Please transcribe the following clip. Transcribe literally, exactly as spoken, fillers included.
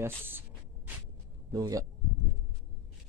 Yes. Luya.